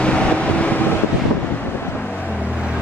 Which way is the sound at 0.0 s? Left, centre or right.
Centre.